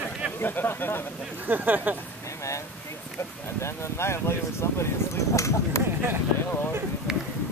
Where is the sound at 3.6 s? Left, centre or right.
Left.